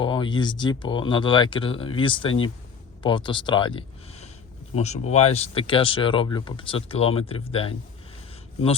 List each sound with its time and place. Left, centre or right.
0.0 s speech: centre